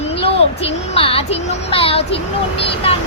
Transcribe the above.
ลูกทิ้งหมาทิ้งน้องแมวทิ้งนู่นนี่นั่น